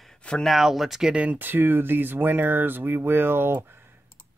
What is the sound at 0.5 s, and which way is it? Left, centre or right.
Speech, centre.